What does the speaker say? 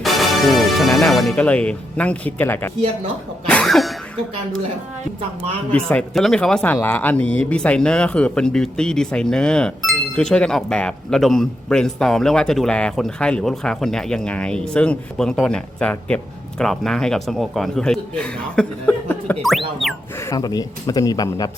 ถูกฉะนั้นน่ะวันนี้ก็เลยนั่งคิดกันแหละกัน เครียดเนาะกับการดูแลจริงจังมากนะ ดีไซน์แล้วมีคำว่าสาระอันนี้ designer คือเป็น beauty designer คือช่วยกันออกแบบระดม brainstorm เรื่องว่าจะดูแลคนไข้หรือว่าลูกค้าคนเนี้ยยังไง ซึ่งเบื้องต้นเนี่ยจะเก็บกรอบหน้าให้กับส้มโอก่อนคือให้ จุดเด่นเนาะเพิ่มจุดเด่นให้เราเนาะ ข้างตัวนี้มันจะมีแบบเหมือนแบบ